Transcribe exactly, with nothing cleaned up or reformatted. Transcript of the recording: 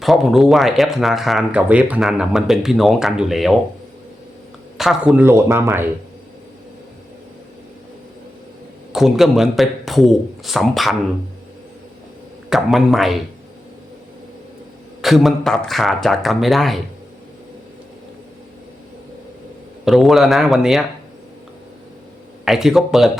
เพราะผมรู้ว่าแอปธนาคารกับเว็บพนันน่ะมันเป็นพี่น้องกันอยู่แล้ว ถ้าคุณโหลดมาใหม่ คุณก็เหมือนไปผูกสัมพันธ์กับมันใหม่ คือมันตัดขาดจากกันไม่ได้ รู้แล้วนะวันนี้ ไอ้ที่เขาเปิด